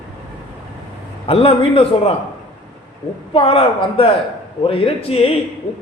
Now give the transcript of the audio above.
அல்லாஹ் மீண்டும் சொல்றான், உப்பால வந்த ஒரு இறைச்சியை.